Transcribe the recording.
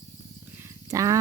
จ้า